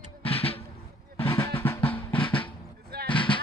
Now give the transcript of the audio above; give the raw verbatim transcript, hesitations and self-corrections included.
Is that